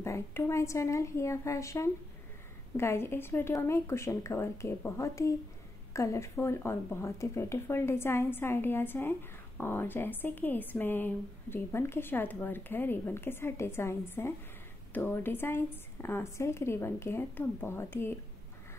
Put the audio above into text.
Back to my channel Hiya fashion. Guys, इस video में cushion cover के बहुत ही कलरफुल और बहुत ही beautiful designs ideas हैं। और जैसे कि इसमें रिबन के साथ वर्क है, रिबन के साथ डिज़ाइंस हैं, तो designs silk ribbon के हैं, तो बहुत ही।